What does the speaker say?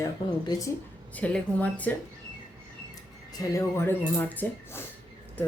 এখন উঠেছি, ছেলে ঘুমাচ্ছে, ছেলেও ঘরে ঘুমাচ্ছে। তো।